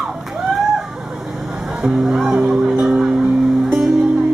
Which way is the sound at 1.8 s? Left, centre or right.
Centre.